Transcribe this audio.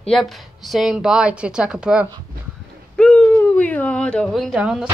Yep, saying bye to Tecapro. Woo, we are going down the